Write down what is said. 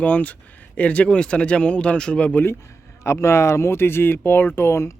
এর যে কোনো স্থানে, যেমন উদাহরণস্বরূপ বলি আপনার মতিঝিল, পল্টন,